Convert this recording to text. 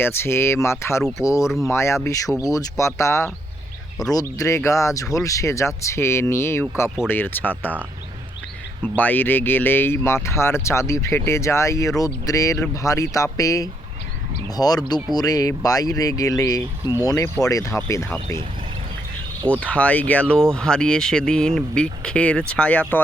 গেছে মাথার উপর মায়াবী সবুজ পাতা, রৌদ্রে গা ঝলসে যাচ্ছে নিয়েও কাপড়ের ছাতা। বাইরে গেলেই মাথার চাঁদি ফেটে যায় রৌদ্রের ভারী তাপে, ভর দুপুরে বাইরে গেলে মনে পড়ে ধাপে ধাপে। কোথায় গেল হারিয়ে সেদিন বৃক্ষের ছায়াতলে।